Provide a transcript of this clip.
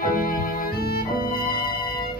(no speech)